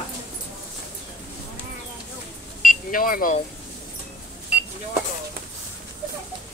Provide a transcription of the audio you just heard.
Normal. Normal.